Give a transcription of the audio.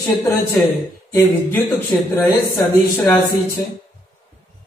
ક્ષેત્ર છે એ વિદ્યુત ક્ષેત્ર એ સદિશ રાશિ છે.